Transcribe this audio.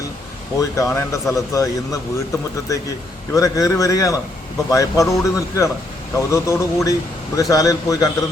പോയി കാണേണ്ട സ്ഥലത്ത് ഇന്ന് വീട്ടുമുറ്റത്തേക്ക് ഇവരെ കയറി വരികയാണ്. ഇപ്പോൾ ഭയപ്പാടോടുകൂടി നിൽക്കുകയാണ്. കൗതുകത്തോടു കൂടി മൃഗശാലയിൽ പോയി കണ്ടിരുന്ന.